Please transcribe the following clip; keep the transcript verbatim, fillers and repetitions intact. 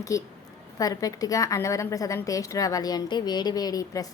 పర్ఫెక్ట్గా అన్నవరం ప్రసాదం టేస్ట్ రావాలి అంటే వేడి వేడి ప్రసాదం.